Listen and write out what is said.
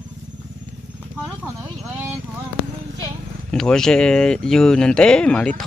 Thua dễ dư nên té mà đi.